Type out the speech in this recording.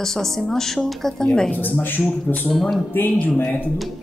A pessoa se machuca também. E a pessoa se machuca, a pessoa não entende o método.